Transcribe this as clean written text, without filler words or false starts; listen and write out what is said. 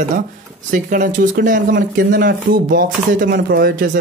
So ఇక్కడ చూసుకుంటే కనుక మనకి కింద 2 బాక్సెస్ అయితే మనం ప్రొవైడ్ చేశారు.